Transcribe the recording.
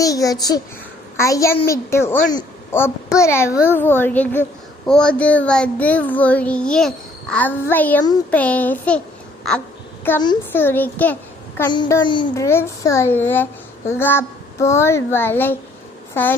இகழ்ச்சி. ஐயமிட்டு உண் ஒப்புரவு ஒழுகு. ஓதுவது ஒழியேல் அவ்வையும் பேசேன் அக்கம் சுருக்கேன் கண்டொன்று சொல்ல கப்போல் வளை.